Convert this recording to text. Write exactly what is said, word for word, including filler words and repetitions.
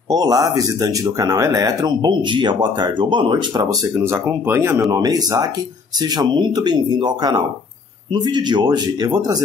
Olá, visitante do canal Eletron, bom dia, boa tarde ou boa noite para você que nos acompanha. Meu nome é Isaac, seja muito bem-vindo ao canal. No vídeo de hoje eu vou trazer